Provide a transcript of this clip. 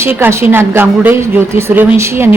काशीनाथ गांगुडे, ज्योती सूर्यवंशी यांनी.